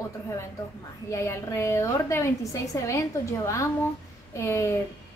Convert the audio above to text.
Otros eventos más. Y hay alrededor de 26 eventos llevamos.